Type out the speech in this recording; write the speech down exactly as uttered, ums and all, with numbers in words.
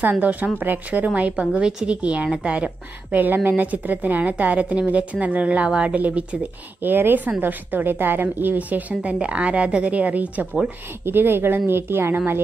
സന്തോഷം പ്രേക്ഷകരുമായി പങ്കുവച്ചിരിക്കുകയാണ് താരം. വെള്ളം എന്ന ചിത്രത്തിനാണ് താരത്തിന് മികച്ച നടനുള്ള അവാർഡ് ലഭിച്ചത്. ഏറെ സന്തോഷത്തോടെ താരം ഈ വിശേഷം തന്റെ ആരാധകരെ അറിയിച്ചപ്പോൾ ഇരുകൈകളും നീട്ടിയാണ്.